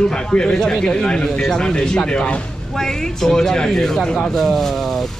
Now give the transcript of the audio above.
最下面的玉米很像玉米蛋糕，很像玉米蛋糕的。